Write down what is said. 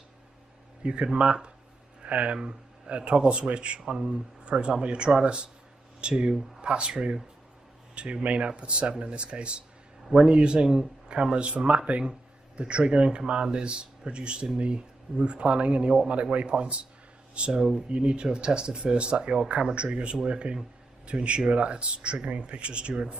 You could map a toggle switch on, for example, your Taranis to pass through to main output 7 in this case. When you're using cameras for mapping, the triggering command is produced in the route planning and the automatic waypoints. So you need to have tested first that your camera trigger is working to ensure that it's triggering pictures during